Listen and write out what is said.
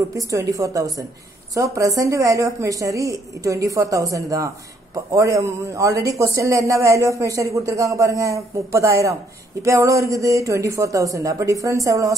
Rupees 24,000. So present value of machinery 24,000 தான். Already கொஸ்டின்ல என்ன value of machinery கொடுத்துருக்காங்க பாருங்க, 30,000. இப்போ எவ்வளோ இருக்குது? 24,000. அப்போ டிஃபரன்ஸ் எவ்வளோ?